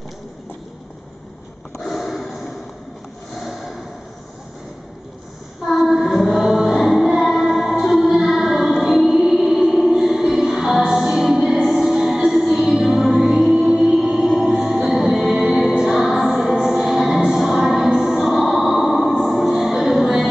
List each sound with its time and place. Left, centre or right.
1.9 s gasp: centre
5.7 s child singing: centre
6.4 s music: centre